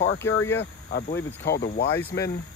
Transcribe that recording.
Park area. I believe it's called the Wiseman.